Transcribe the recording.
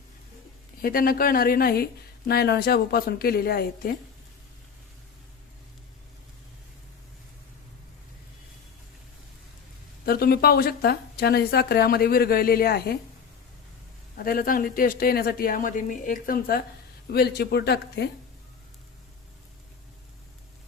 हे त्यांना कळणारे नाही, नायलॉन शाबूपासून केलेले आहेत ते. तर तुम्ही पाहू शकता छान अशी साखर यामध्ये विरघळलेली आहे. आता याला चांगली टेस्ट येण्यासाठी यामध्ये मी 1 चमचा वेलची पूड टाकते.